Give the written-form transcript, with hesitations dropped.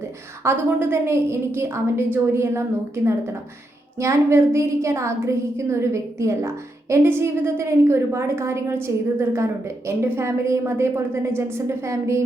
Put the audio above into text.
അതുകൊണ്ട് തന്നെ എനിക്ക് അവന്റെ ജോലിയെല്ലാം നോക്കി നടത്തണം. ഞാൻ വെറുതെ ഇരിക്കാൻ ആഗ്രഹിക്കുന്ന ഒരു വ്യക്തിയല്ല. എന്റെ ജീവിതത്തിൽ എനിക്ക് ഒരുപാട് കാര്യങ്ങൾ ചെയ്തു തീർക്കാനുണ്ട്. എന്റെ ഫാമിലിയെയും അതേപോലെ തന്നെ ജെൻസന്റെ ഫാമിലിയെയും.